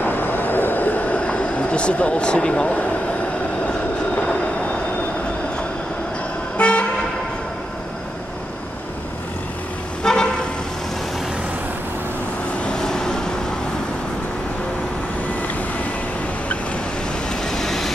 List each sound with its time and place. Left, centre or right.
0.0 s vehicle: left; by 2.8 s centre
4.1 s train: centre
6.6 s vehicle: left
10.0 s vehicle: centre
12.5 s vehicle: centre
17.3 s vehicle: centre